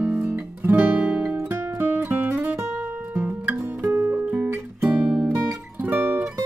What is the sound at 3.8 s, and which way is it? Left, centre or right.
Music, right.